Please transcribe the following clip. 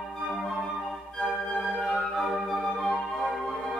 (no speech)